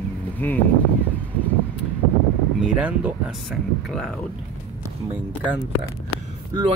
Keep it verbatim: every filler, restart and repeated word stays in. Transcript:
Uh-huh. Mirando a San Cloud, me encanta. Lo